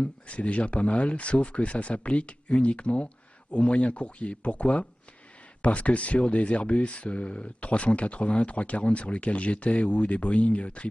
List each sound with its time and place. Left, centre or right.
0.0 s speech: left